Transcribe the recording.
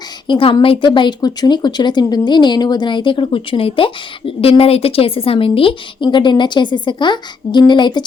ఇంకా అమ్మ అయితే బయట కూర్చుని కుర్చీలో తింటుంది. నేను వదిన అయితే ఇక్కడ కూర్చుని అయితే డిన్నర్ అయితే చేసేసామండి. ఇంకా డిన్నర్ చేసేసాక గిన్నెలు అయితే.